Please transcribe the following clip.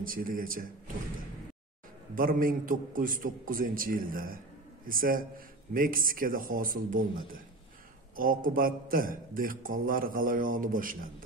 Yilgacha turdi. 1909-yilda esa Meksikada hosil bo'lmadi. Oqibatda dehqonlar g'alayoni boshlandi.